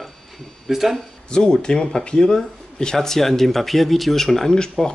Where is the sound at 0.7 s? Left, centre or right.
Centre.